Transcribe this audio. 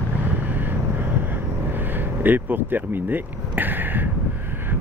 Et pour terminer,